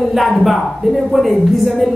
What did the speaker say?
landa bawu, beno me kwenda na église, me